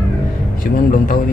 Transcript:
Cuman belum tahu ini.